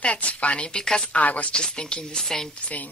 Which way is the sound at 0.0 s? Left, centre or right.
Left.